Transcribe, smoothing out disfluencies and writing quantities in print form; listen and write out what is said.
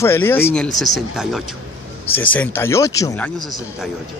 Fue, Elías? En el 68. ¿68? En el año 68.